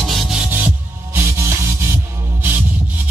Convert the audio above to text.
(no speech)